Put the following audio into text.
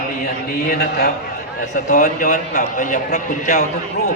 มีอันนี้นะครับสะท้อนย้อนกลับไปยังพระคุณเจ้าทุกรูป